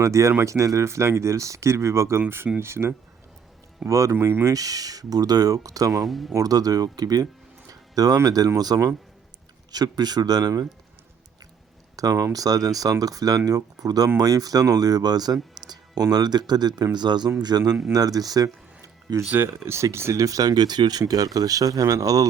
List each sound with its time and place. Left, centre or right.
0.0 s speech: right
6.0 s speech: centre
6.3 s speech: right
11.9 s speech: right
19.3 s speech: right
21.0 s speech: right